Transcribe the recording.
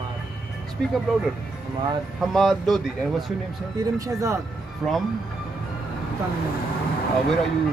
Speak up louder. Hamad. Hamad Lodi. And what's your name, sir? Iram Shahzad. From? Where are you?